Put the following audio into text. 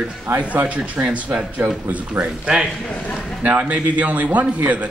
I thought your trans fat joke was great. Thank you. Now, I may be the only one here that